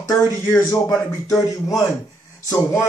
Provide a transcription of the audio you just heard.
30 years old, about to be 31. So one.